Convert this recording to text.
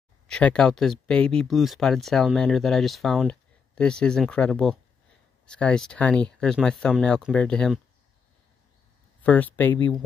Check out this baby blue spotted salamander that I just found. This is incredible. This guy's tiny. There's my thumbnail compared to him. First baby.